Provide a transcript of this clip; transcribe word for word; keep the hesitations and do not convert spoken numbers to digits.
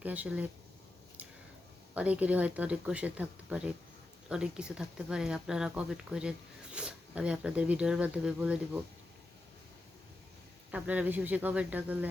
আসলে অনেকেরই হয়তো অনেক কোশ্চেন থাকতে পারে, অনেক কিছু থাকতে পারে, আপনারা কমেন্ট করেন, আমি আপনাদের ভিডিওর মাধ্যমে বলে দিব। আপনারা বেশি বেশি কমেন্ট না করলে।